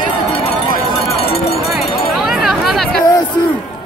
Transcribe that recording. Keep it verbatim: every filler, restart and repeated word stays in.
I want to know how that got.